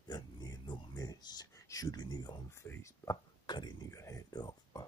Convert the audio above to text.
Young nigga no mess. Shoot a nigga on the face. Cut a nigga head off.